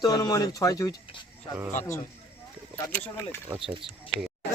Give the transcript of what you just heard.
তো অনুমানিক 6 ছুঁই। আচ্ছা আচ্ছা, ঠিক।